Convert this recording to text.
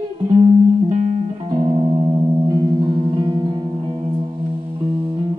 (no speech)